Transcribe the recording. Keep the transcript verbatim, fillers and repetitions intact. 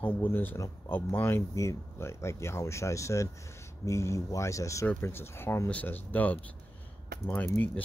Humbleness and of, of mind, being like like Yahawashi said, be ye wise as serpents, as harmless as doves. Mind, meekness.